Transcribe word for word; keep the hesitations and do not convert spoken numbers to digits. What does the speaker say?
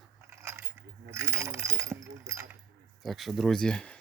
Так що, друзі,